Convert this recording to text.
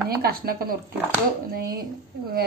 ഇനി കഷ്ണമൊക്കെ നുറുക്കിയിട്ടു. ഇനി.